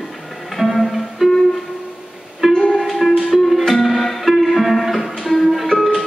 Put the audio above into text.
(no speech)